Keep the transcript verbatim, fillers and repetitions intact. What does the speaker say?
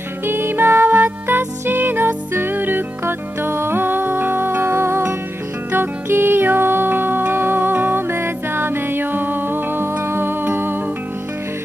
今私のすること、時よ目覚めよ。